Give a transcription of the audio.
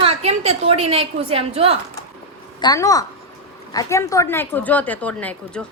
આ કેમ તે તોડી નાખ્યું છે એમ જો કાનો, આ કેમ તોડ નાખ્યું? જો તે તોડ નાખ્યું જો.